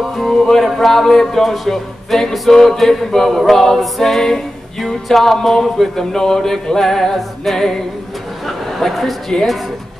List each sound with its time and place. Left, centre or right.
0.0 s music: centre
0.3 s music: centre
8.5 s chatter: centre
9.3 s music: centre